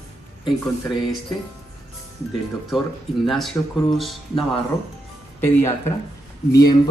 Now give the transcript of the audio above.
Encontré este del doctor Ignacio Cruz Navarro, pediatra, miembro.